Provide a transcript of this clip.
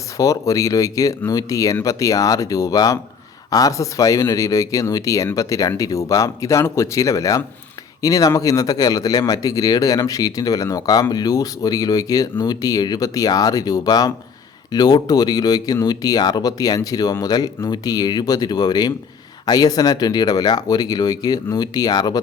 4 ഒരു കിലോയ്ക്ക് 186 രൂപ. RSS 5-ന് ഒരു കിലോയ്ക്ക് 182 രൂപ. ഇതാണ് കൊച്ചിയിലെ വില. ഇനി നമുക്ക് ഇന്നത്തെ കേരളത്തിലെ മറ്റ് ഗ്രേഡ് ഇനം ഷീറ്റിന്റെ വില നോക്കാം. ലൂസ് ഒരു കിലോയ്ക്ക് 176 രൂപ. ലോട്ട് ഒരു കിലോയ്ക്ക് 165 രൂപ മുതൽ 170 രൂപ വരെയും. ISNR 20-യുടെ വില ഒരു കിലോയ്ക്ക് നൂറ്റി അറുപത്തി